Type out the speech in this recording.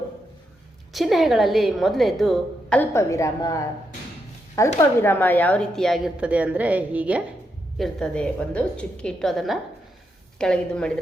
ಚಿಹ್ನೆಗಳಲ್ಲಿ ಮೊದಲನೇದು ಅಲ್ಪವಿರಾಮ. ಅಲ್ಪವಿರಾಮ ಯಾವ ರೀತಿಯಾಗಿರ್ತದೆ ಅಂದರೆ ಹೀಗೆ ಇರ್ತದೆ. ಒಂದು ಚುಕ್ಕಿ ಇಟ್ಟು ಅದನ್ನು ಕೆಳಗಿದು ಮಾಡಿದರೆ.